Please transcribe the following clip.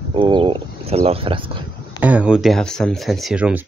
وتهلاو في راسكم. و they have some fancy rooms.